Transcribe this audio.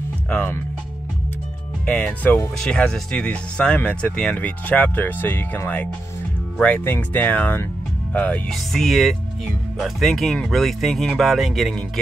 And so she has us do these assignments at the end of each chapter so you can like write things down. You see it, you are thinking, really thinking about it and getting engaged.